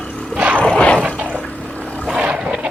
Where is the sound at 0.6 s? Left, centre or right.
Left.